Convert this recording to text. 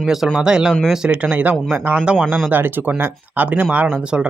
உண்மையை சொல்லணும், தான் எல்லாம் உண்மையே சொல்லிட்டேன், இதான் உண்மை, நான் தான் உன் அண்ணன் வந்து அடிச்சு கொன்னேன் அப்படின்னு மாறன் வந்து சொல்கிறான்.